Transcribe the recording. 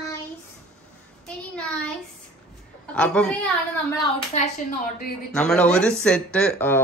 Nice, very nice. അപ്പം ഇത്രയാണ് നമ്മൾ out fashion order ചെയ്തിട്ടുള്ളത്. നമ്മുടെ ഒരു സെറ്റ്.